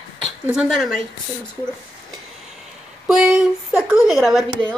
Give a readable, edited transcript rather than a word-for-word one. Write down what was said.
No son tan amarillos, se los juro. Pues acabo de grabar video.